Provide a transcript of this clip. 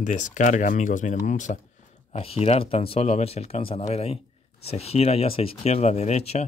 Descarga, amigos. Miren, vamos a girar tan solo a ver si alcanzan a ver ahí. Se gira ya sea izquierda, derecha.